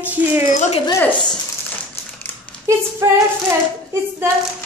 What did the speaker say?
You. Look at this. It's perfect. It's the